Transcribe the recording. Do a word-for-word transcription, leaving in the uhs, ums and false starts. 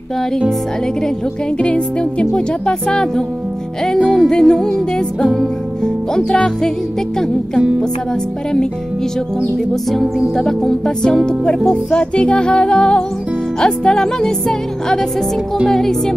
París, alegre, loca y gris de un tiempo ya pasado, en un, en un desván, con traje de cancán posabas para mí y yo con devoción pintaba con pasión tu cuerpo fatigado hasta el amanecer, a veces sin comer y siempre.